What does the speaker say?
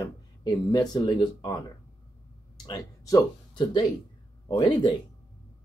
In Metzelinger's honor. All right. So today, or any day,